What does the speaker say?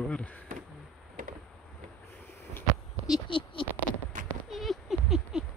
Бар.